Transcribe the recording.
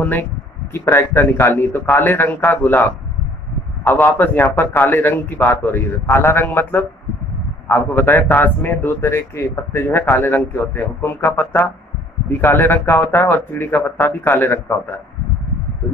होने की प्रायिकता निकालनी है। तो काले रंग का गुलाब, अब वापस यहाँ पर काले रंग की बात हो रही है। काला रंग मतलब आपको बताएं, ताश में दो तरह के पत्ते जो है काले रंग के होते हैं। हुकुम का पत्ता भी काले रंग का होता है और चिड़ी का पत्ता भी काले रंग का होता है। तो